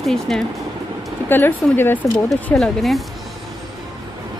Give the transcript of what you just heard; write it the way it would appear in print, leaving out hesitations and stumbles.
खींचना है। कलर्स तो मुझे वैसे बहुत अच्छे लग रहे हैं।